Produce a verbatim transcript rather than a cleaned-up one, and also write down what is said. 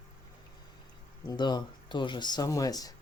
Да, тоже самець.